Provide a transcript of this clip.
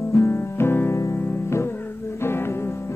(no speech)